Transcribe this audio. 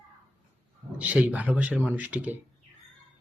সেই ভালোবাসার মানুষটিকে।